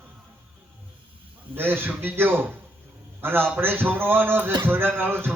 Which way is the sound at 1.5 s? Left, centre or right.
Right.